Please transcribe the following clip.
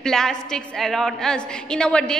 Plastics around us. In our